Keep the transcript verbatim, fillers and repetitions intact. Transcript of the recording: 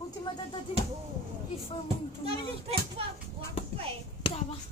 Última tentativa. E foi muito mal. Talvez espero lá, lá com o pé. Tá bom.